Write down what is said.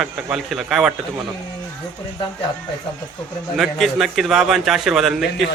शकता पालखीला, काय वाटतं तुम्हाला? आणि जोपर्यंत आमचे हातपाय चालतात तोपर्यंत आम्ही येणारच. नक्कीच नक्कीच, बाबांच्या आशीर्वादाने नक्कीच.